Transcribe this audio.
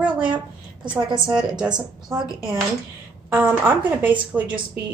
Grow lamp because, like I said, it doesn't plug in. I'm going to basically just be